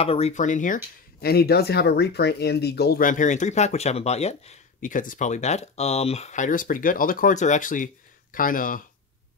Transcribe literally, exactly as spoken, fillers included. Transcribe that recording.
Have a reprint in here, and he does have a reprint in the Gold Ramparian three pack, which I haven't bought yet because it's probably bad. Um, Hydra is pretty good. All the cards are actually kind of